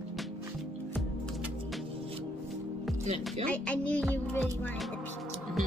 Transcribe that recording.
Thank you. I knew you really wanted the pink.